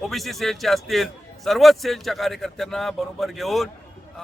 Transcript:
OBC सेलचे असतील, सर्वच सेलच्या कार्यकर्त्यांना बरोबर घेऊन.